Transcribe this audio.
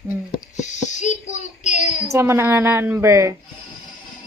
Triple kill. Unsa man ang number?